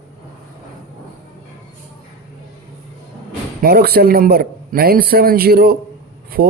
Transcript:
మరొక cell number 970.